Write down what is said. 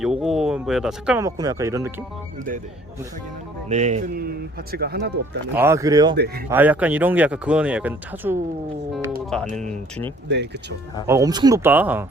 요거 뭐야, 색깔만 바꾸면 약간 이런 느낌? 네네. 하긴 한데 네. 큰 파츠가 하나도 없다는. 아, 그래요? 네. 아, 약간 이런 게 약간 그거네. 약간 차주가 아는 튜닝? 네, 그쵸. 아, 엄청 높다.